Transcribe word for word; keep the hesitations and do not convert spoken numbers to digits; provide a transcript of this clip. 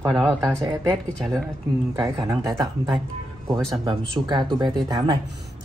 Qua đó là ta sẽ test cái trả lượng, cái khả năng tái tạo âm thanh của cái sản phẩm Suka Tube T tám này.